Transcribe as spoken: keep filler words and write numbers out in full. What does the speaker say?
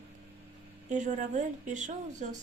І журавель пішов за.